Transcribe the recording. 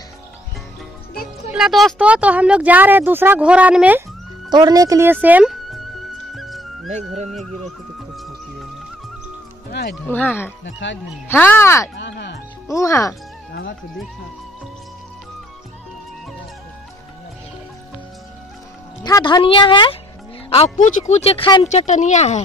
दोस्तों तो हम लोग जा रहे हैं दूसरा घोरान में तोड़ने के लिए सेम। नहीं घोरानिया गिरा तो खूब होती है। वहाँ है। हाँ वहाँ। तो देखा। धनिया है और कुछ कुछ खाए में चटनिया है।